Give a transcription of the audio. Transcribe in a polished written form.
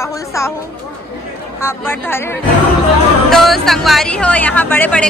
राहुल साहू अब्बड़ धरे। तो संगवारी हो, यहाँ बड़े बड़े।